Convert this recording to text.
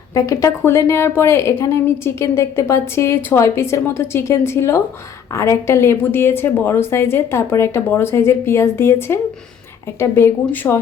প্যাকেটটা খুলে নেওয়ার পরে এখানে আমি চিকেন দেখতে পাচ্ছি, 6 পিসের মতো চিকেন ছিল। আর একটা লেবু দিয়েছে বড় সাইজের, তারপরে একটা বড় সাইজের পেঁয়াজ দিয়েছে, একটা বেগুন,